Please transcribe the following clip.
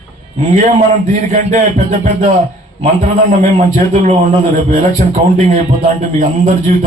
ఇంకేం మనం దీనికంటే పెద్ద పెద్ద మంత్రదండం ఏం మన చేతుల్లో ఉండదు. రేపు ఎలక్షన్ కౌంటింగ్ అయిపోతా అంటే మీ అందరి జీవితం.